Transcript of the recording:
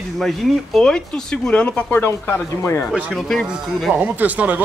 Imagine 8 segurando pra acordar um cara de manhã. Pô, acho que não tem Bluetooth, né? Ó, vamos testar um negócio.